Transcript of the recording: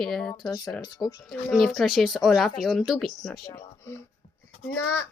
To z. U mnie w klasie jest Olaf i on dupie w nosie. No.